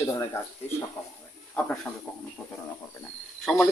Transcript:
ধরনের গাছ দিয়ে সক্ষম হবে, আপনার সঙ্গে কখনো প্রতারণা করবে না। সম্মানিত।